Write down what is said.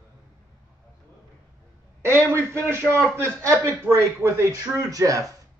And we finish off this epic break with a true Jeff.